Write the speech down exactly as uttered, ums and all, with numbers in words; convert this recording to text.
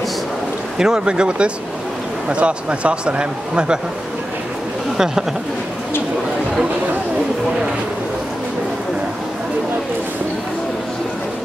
You know what would have been good with this? My sauce, my sauce that I have in my bag.